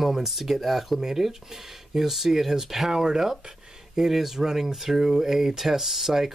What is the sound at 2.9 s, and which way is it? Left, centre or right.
Speech, centre.